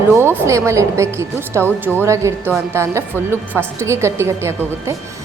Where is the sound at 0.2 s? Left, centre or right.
Centre.